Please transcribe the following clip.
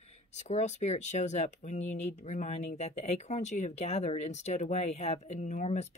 Squirrel spirit shows up when you need reminding that the acorns you have gathered and stowed away have enormous